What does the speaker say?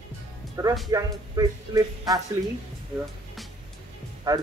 Terus yang facelift asli ya,